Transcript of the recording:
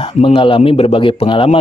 Mengalami berbagai pengalaman.